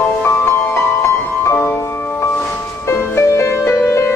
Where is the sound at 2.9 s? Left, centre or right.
Left.